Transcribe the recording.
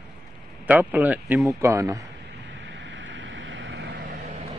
Tabletti mukana.